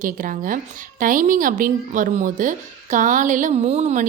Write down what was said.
கேட்குறாங்க. டைமிங் அப்படின்னு வரும்போது காலையில் 3 மணி.